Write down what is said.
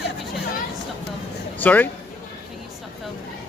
Sorry? Can you stop filming?